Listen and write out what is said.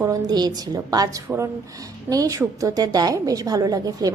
ফোড়ন দিয়েছিল। 5 ফোড়নই শুক্তোতে দেয়, বেশ ভালো লাগে ফ্লেভার।